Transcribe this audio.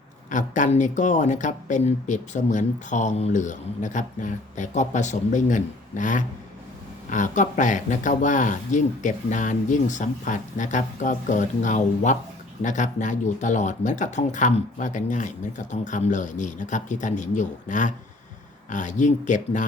กันนี่ก็นะครับเป็นเปรียบเสมือนทองเหลืองนะครับนะแต่ก็ผสมด้วยเงินนะ ก็แปลกนะครับว่ายิ่งเก็บนานยิ่งสัมผัสนะครับ ก็เกิดเงาวับนะครับนะอยู่ตลอดเหมือนกับทองคำว่ากันง่ายเหมือนกับทองคำเลยนี่นะครับที่ท่านเห็นอยู่นะ ยิ่งเก็บนาน